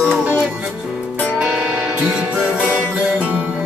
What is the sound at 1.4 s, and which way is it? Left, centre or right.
Music, centre.